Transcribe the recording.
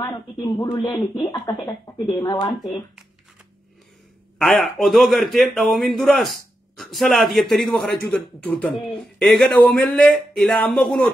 Ofiitiin bulullee miti, akka fedhatti deema waan ta'eef. Aya, odoo garteen dhawamin duraas salaati jettaniituma kadhachuu turtan. Eega dhawamellee ilaa amma kunoo.